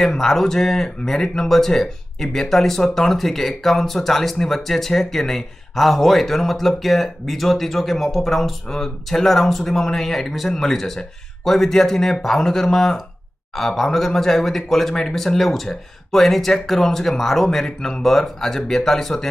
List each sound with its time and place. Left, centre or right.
0.0 s speech: centre